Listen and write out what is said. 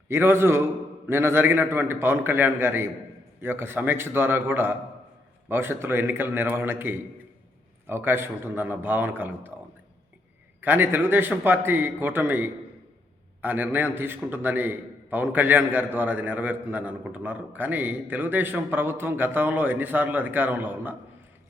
ఈరోజు నిన్న జరిగినటువంటి పవన్ కళ్యాణ్ గారి యొక్క సమీక్ష ద్వారా కూడా భవిష్యత్తులో ఎన్నికల నిర్వహణకి అవకాశం ఉంటుందన్న భావన కలుగుతూ ఉంది. కానీ తెలుగుదేశం పార్టీ కూటమి ఆ నిర్ణయం తీసుకుంటుందని, పవన్ కళ్యాణ్ గారి ద్వారా అది నెరవేరుతుందని అనుకుంటున్నారు. కానీ తెలుగుదేశం ప్రభుత్వం గతంలో ఎన్నిసార్లు అధికారంలో ఉన్నా